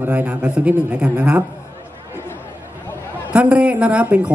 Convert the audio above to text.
รายนามกันสักนิดหนึ่งแล้วกันนะครับ ท่านแรกนะครับเป็นของ